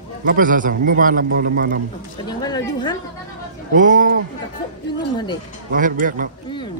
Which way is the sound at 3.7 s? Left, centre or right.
Right.